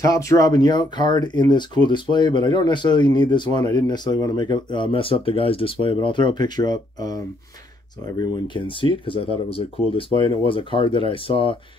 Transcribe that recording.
Topps Robin Yount card in this cool display, but I don't necessarily need this one. I didn't necessarily want to mess up the guy's display, but I'll throw a picture up so everyone can see it, because I thought it was a cool display, and it was a card that I saw.